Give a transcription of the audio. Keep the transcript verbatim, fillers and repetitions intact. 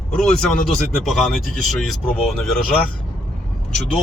Рулиться вона досить непогано, тільки що її спробував на віражах. Чудово.